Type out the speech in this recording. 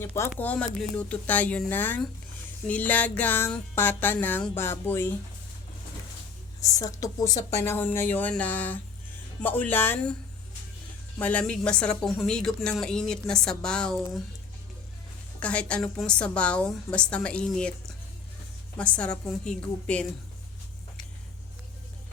Niyo po ako, magluluto tayo ng nilagang pata ng baboy. Sakto po sa panahon ngayon na maulan, malamig, masarap pong humigop ng mainit na sabaw. Kahit ano pong sabaw, basta mainit, masarap pong higupin.